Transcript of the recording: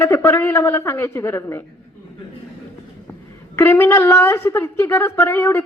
ते परळीला मला सांगायची गरज नाही. क्रिमिनल लॉयरची तर इतकी गरज परळी एवढी.